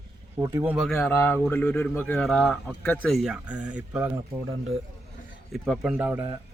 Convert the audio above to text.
ഊട്ടി പോകുമ്പോൾ കയറാ, ഗൂഡല്ലൂർ വരുമ്പോൾ കയറാ, ഒക്കെ ചെയ്യാം. ഇപ്പോൾ ഇവിടെ ഉണ്ട്, ഇപ്പം ഉണ്ട് അവിടെ.